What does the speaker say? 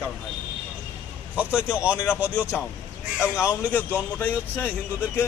কারণ হয়। সবচাইতে অনিরাপদই হচ্ছে আওয়ামী লীগ, এবং আওয়ামী লীগের জন্মটাই হচ্ছে হিন্দুদেরকে।